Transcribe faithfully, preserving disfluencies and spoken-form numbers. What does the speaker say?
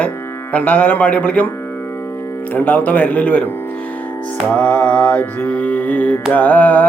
രണ്ടാം കാലം പാടിയപ്പോഴേക്കും രണ്ടാമത്തെ വിരലിൽ വരും. സാരി ഗ.